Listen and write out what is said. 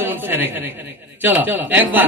ᱵᱚᱱ ᱥᱮᱨᱮᱧᱟ᱾ ᱪᱚᱞᱚ, ᱮᱠ ᱵᱟᱨ᱾